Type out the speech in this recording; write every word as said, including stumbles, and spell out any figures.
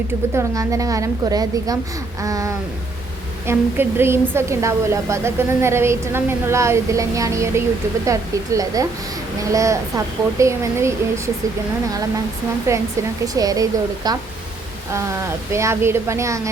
YouTube തുടങ്ങാൻ തന്നെ കാരണം കുറേ അധികം നമുക്ക് ഡ്രീംസൊക്കെ ഉണ്ടാവുമല്ലോ, അപ്പോൾ അതൊക്കെ ഒന്ന് നിറവേറ്റണം എന്നുള്ള ആ ഒരു ഇതിൽ തന്നെയാണ് ഈ ഒരു യൂട്യൂബ് തുടങ്ങിയിട്ടുള്ളത്. നിങ്ങൾ സപ്പോർട്ട് ചെയ്യുമെന്ന് വിശ്വസിക്കുന്നു. നിങ്ങളെ മാക്സിമം ഫ്രണ്ട്സിനൊക്കെ ഷെയർ ചെയ്ത് കൊടുക്കാം. പിന്നെ ആ വീട് പണി അങ്ങനെ.